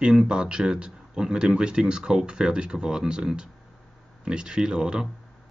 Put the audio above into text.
in Budget und mit dem richtigen Scope fertig geworden sind? Nicht viele, oder?